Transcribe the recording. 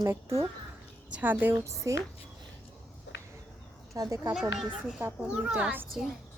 একটু ছাদে উঠছি, ছাদে কাপড় দিছি, কাপড় নিতে আসছি।